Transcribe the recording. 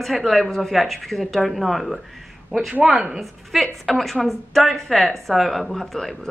Take the labels off yet because I don't know which ones fit and which ones don't fit, so I will have the labels.